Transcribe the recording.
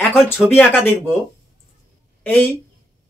এখন ছবি আঁকা দেখব। এই।